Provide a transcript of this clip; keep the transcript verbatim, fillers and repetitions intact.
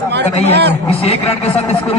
कन्हैया को इस एक रन के साथ स्कोर।